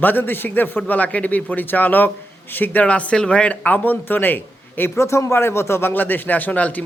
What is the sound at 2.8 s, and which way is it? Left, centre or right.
Speech, centre.